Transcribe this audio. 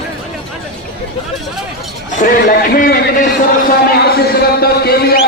శ్రీ లక్ష్మీ వెంకటేశ్వర స్వామి ఆశీస్సులతో కేవీఆర్.